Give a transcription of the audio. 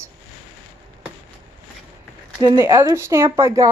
Then the other stamp I got